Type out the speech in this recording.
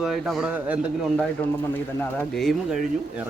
ആയിട്ട് അവിടെ എന്തെങ്കിലും ഉണ്ടായിട്ടുണ്ടെന്നുണ്ടെങ്കിൽ തന്നെ അത് ആ ഗെയിം കഴിഞ്ഞു.